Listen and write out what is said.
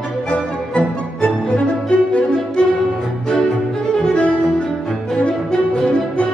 (no speech)